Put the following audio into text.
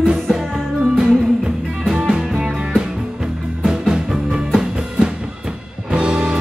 Side of me.